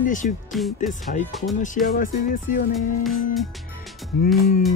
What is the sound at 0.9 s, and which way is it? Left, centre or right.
Speech, left.